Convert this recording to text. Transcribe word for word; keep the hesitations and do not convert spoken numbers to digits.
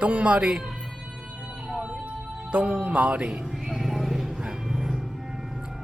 똥머리. 똥머리.